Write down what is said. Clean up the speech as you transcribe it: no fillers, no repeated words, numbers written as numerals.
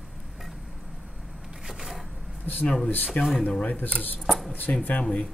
This is not really scallion though, right? This is the same family.